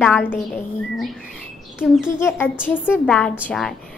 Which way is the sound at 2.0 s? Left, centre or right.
Centre.